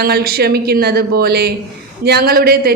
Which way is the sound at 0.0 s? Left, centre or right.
Right.